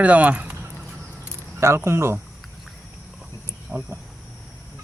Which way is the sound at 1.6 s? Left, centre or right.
Right.